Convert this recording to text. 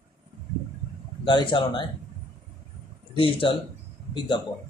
গাড়ি চালনায় ডিজিটাল বিজ্ঞাপন।